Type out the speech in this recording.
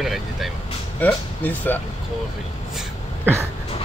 のが似てた今。え、似てた。こういうふうに。